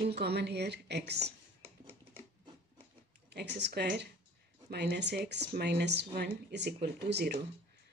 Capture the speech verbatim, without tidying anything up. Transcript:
In common here x, x square minus x minus one is equal to zero.